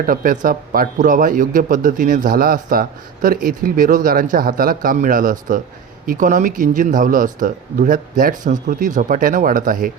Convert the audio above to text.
टप्प्याचा पाठपुरावा योग्य पद्धतीने झाला असता तर येथील बेरोजगारांच्या हाताला काम मिळालं असतं, इकॉनॉमिक इंजिन धावलं असतं. धुळ्यात फ्लॅट संस्कृती झपाट्यानं वाढत आहे.